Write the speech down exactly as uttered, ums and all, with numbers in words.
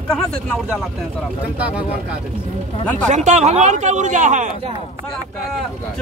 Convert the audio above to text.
कहाँ से इतना ऊर्जा लाते हैं सर आप? जनता भगवान का जनता जनता भगवान का ऊर्जा है। सर आपका।